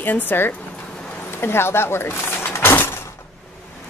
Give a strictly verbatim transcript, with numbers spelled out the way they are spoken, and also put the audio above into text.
Insert and how that works.